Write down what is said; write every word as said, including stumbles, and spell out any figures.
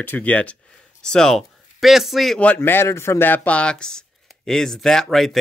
To get. So basically what mattered from that box is that right there.